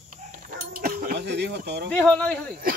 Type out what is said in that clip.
No se dijo toro. Dijo o no dijo, sí.